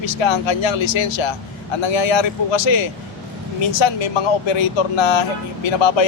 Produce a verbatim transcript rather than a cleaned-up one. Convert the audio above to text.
Piska ang kanyang lisensya. Ang nangyayari po kasi, minsan may mga operator na pinababayaan.